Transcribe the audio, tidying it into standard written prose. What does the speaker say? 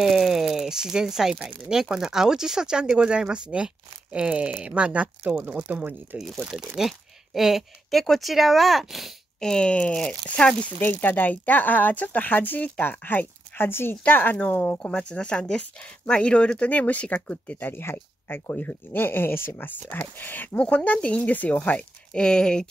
自然栽培のね、この青じそちゃんでございますね。まあ、納豆のお供にということでね。で、こちらは、サービスでいただいた、ちょっと弾いた、はい。弾いた、小松菜さんです。まあ、いろいろとね、虫が食ってたり、はい。はい、こういうふうにね、します。はい。もうこんなんでいいんですよ。はい。